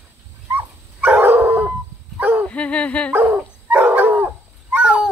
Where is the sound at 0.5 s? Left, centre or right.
Right.